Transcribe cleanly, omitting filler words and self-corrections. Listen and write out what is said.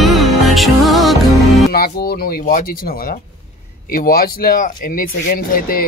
నాకు నువ్వు ఈ వాచ్ ఇచ్చినావు కదా, ఈ వాచ్లో ఎన్ని సెకండ్స్ అయితే.